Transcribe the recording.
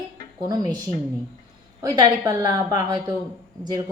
কোনো মেশিন নেই, ওই দাঁড়িপাল্লা বা হয়তো যেরকম।